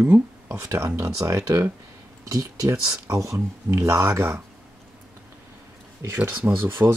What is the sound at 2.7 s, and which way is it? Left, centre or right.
Speech, right.